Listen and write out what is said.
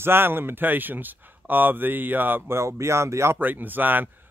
Design limitations of the, well, beyond the operating design.